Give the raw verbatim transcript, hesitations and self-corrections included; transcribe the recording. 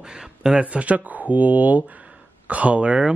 And that's such a cool color.